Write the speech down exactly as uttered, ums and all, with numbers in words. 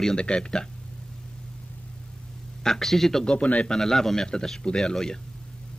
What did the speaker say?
δεκαεπτά. Αξίζει τον κόπο να επαναλάβω με αυτά τα σπουδαία λόγια.